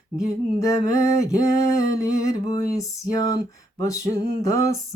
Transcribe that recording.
Gündeme gelir bu isyan, başında.